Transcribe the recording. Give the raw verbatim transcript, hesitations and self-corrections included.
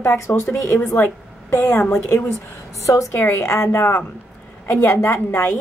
Back supposed to be. It was like, bam, like it was so scary. And um and yeah, and that night.